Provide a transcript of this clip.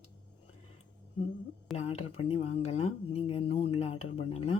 Order பண்ணி வாங்கலாம். நீங்கள் நூனில் ஆர்டர் பண்ணலாம்.